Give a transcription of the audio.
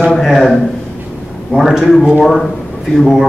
Had one or two more, a few more.